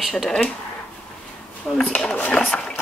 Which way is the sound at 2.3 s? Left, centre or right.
Left.